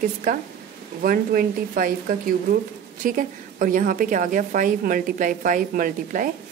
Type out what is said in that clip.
किसका, 125 का cube root, ठीक है। और यहाँ पे क्या आ गया, 5 मल्टीप्लाई 5 मल्टीप्लाई।